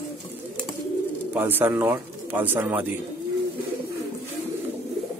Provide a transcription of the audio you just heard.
Pulsar নর, Pulsar মাদি।